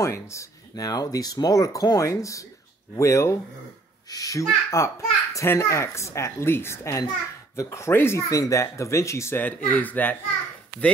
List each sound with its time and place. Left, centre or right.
0.0 s a child's voice: left
8.3 s a child's voice: left
9.4 s speech: left